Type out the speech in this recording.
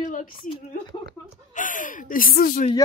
Релаксирую. И слушай, я